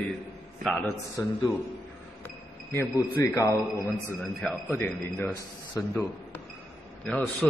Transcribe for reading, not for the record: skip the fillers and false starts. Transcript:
打的深度，面部最高我们只能调2.0的深度，然后色。